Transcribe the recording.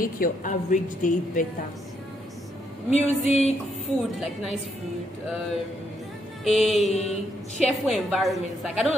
Make your average day better? Music, food, like nice food, a cheerful environment. Like I don't